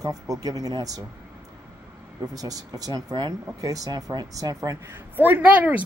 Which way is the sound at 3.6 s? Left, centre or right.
Right.